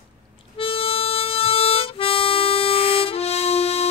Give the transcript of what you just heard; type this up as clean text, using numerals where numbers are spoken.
(no speech)